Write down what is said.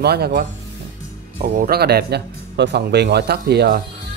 Nó nha các bác. Gỗ rất là đẹp nha. Thôi phần về ngoại thất thì.